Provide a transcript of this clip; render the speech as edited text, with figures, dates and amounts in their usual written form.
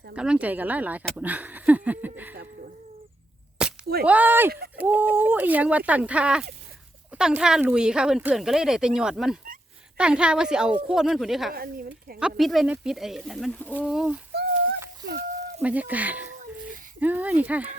กำลังใจกันหลายๆค่ะคุณ ว้ายอู้อีหยังว่าตั้งท่า ตั้งท่าลุยค่ะเพื่อนๆก็เลยได้แต่ยอดมัน ตั้งท่าว่าสิเอาโค่นมันผุนเด้ค่ะ อันนี้มันแข็ง เอาปิดไว้นะปิดไอ้นั่นมันโอ้ บรรยากาศ เออนี่ค่ะ